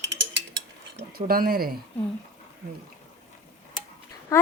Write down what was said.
ചൂടാൻ നേരെ.